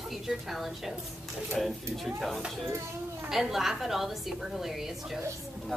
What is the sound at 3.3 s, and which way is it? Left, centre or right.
A woman's voice, centre.